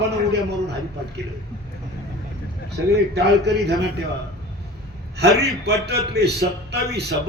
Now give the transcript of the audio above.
उड्या मारून हरिपाठ केलं. सगळे टाळकरी ध्यानात ठेवा. हरिपाठातले 27.